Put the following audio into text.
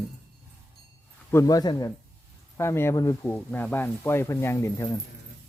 ปุ่นว่าฉันกัน พาแม่เพิ่นไปผูกหน้าบ้านปล่อยเพิ่นย่างเด่นแถวนั้น